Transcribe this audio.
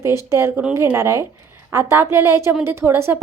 Paste तयार करून घेणार आहे. आता आपल्याला याच्यामध्ये थोडंसं.